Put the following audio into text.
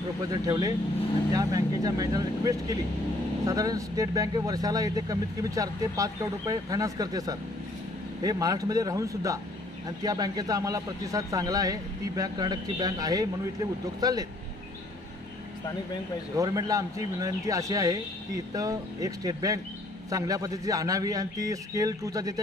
Proposal ठेवले आणि त्या बँकेच्या मॅनेजरला रिक्वेस्ट केली. साधारण स्टेट बँक वर्षाला येथे कमीत कमी 4 ते 5 करोड रुपये फायनान्स करते सर, हे महाराष्ट्रामध्ये राहूनसुद्धा. आणि त्या बँकेचा आम्हाला प्रतिसाद चांगला आहे. ती बँक कर्नाटकची बँक आहे म्हणून इथले उद्योग चाललेत. स्थानिक बँक पाहिजे. गव्हर्नमेंटला आमची विनंती अशी आहे की इथं एक स्टेट बँक चांगल्या पद्धतीची आणावी आणि ती स्केल 2चा तिथे.